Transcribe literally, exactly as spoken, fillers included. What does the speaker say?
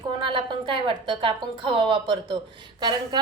कोणाला पण काय वाटतं का आपण खवा वापरतो, कारण का.